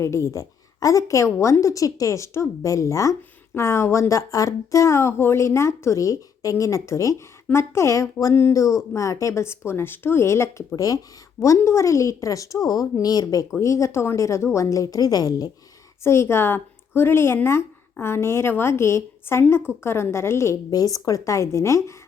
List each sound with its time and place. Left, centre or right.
0.0 s speech: left
10.8 s speech: left
13.6 s speech: left
16.0 s speech: left
20.7 s speech: left